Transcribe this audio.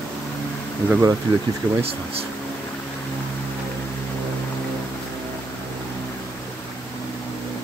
Mas agora a trilha aqui fica mais fácil.